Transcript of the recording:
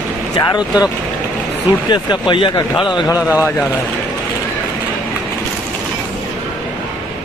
चारों तरफ सूटकेस का पहिया का घड़ घड़ आवाज आ रहा है।